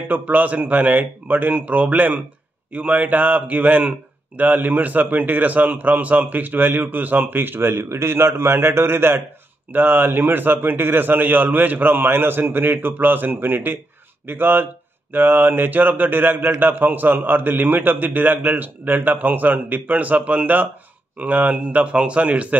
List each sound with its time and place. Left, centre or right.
0.1 s speech: right
9.7 s a man's voice: right